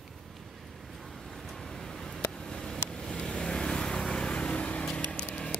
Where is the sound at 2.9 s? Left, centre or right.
Centre.